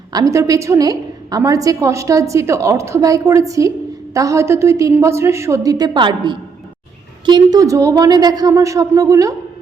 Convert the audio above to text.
আমি তোর পেছনে আমার যে কষ্টার্জিত অর্থ ব্যয় করেছি তা হয়তো তুই 3 বছরের শোধ দিতে পারবি, কিন্তু যৌবনে দেখা আমার স্বপ্নগুলো।